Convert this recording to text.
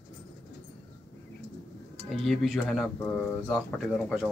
ये भी जो है ना ज़ाख पट्टेदारों का।